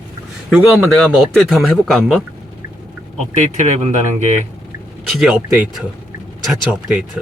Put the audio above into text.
요거 한번 내가 한번 업데이트 한번 해볼까 한번? 업데이트를 해본다는 게 기계 업데이트, 자체 업데이트.